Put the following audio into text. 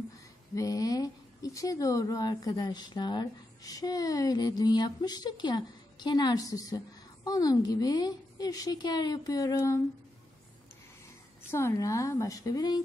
Ve içe doğru arkadaşlar şöyle dün yapmıştık ya kenar süsü. Onun gibi bir şeker yapıyorum. Sonra başka bir renk.